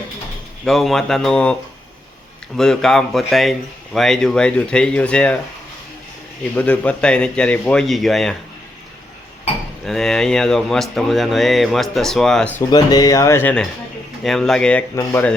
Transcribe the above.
ગૌ માતાનું બધું કામ પતાવીને વાયદું વાયદું થઈ ગયું છે, એ બધું પતાવીને અત્યારે પહોંચી ગયો અહીંયા. અને અહીંયા તો મસ્ત મજાનો એ મસ્ત સુગંધ એવી આવે છે ને, એમ લાગે એક નંબર જ.